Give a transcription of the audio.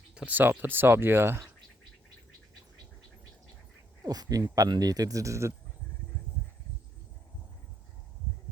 ทดสอบ ทดสอบเหยื่อ โอ้ วิ่งปั่นดี ตึ๊ดตึ๊ดตึ๊ด